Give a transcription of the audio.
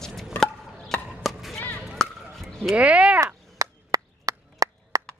Yeah.